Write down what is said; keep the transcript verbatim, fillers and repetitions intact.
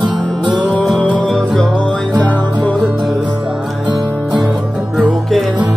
I was going down for the first time. I was broken.